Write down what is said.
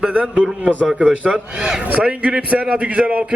Durulmaz arkadaşlar. Sayın Gülümser, hadi güzel alkış.